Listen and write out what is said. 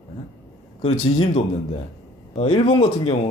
그리고 진심도 없는데. 일본 같은 경우.